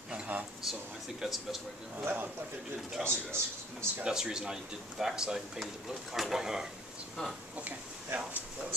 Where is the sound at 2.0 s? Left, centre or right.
Right.